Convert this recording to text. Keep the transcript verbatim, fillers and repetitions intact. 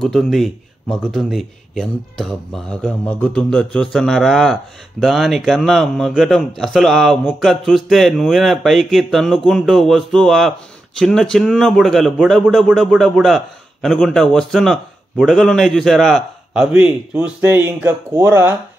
మగ్గుతుంది మగ్గుతుంది ఎంత బాగా మగ్గుతుందో చూస్తున్నారా? దానికన్నా మగ్గటం అసలు ఆ ముక్క చూస్తే నూనె పైకి తన్నుకుంటూ వస్తూ ఆ చిన్న చిన్న బుడగలు బుడ బుడ బుడ బుడ బుడ అనుకుంటా వస్తున్న బుడగలు ఉన్నాయి చూసారా? అవి చూస్తే ఇంకా కూర.